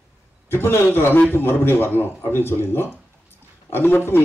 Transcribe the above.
ட்ரிபுனல்ன்ற அமைப்பு மறுபடியும் வரணும் அப்படின்னு சொல்லியிருந்தோம். அது மட்டும்.